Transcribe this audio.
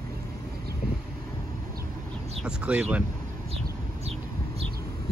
That's Cleveland.